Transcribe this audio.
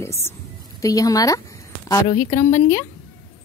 तो ये हमारा आरोही क्रम बन गया।